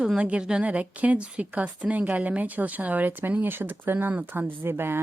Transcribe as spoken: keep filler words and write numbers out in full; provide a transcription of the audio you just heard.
Yılına geri dönerek Kennedy suikastını engellemeye çalışan öğretmenin yaşadıklarını anlatan diziyi beğendim.